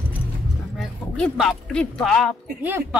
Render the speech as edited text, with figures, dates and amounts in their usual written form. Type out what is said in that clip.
আমরা ওরে বাপ রে বাপ রে।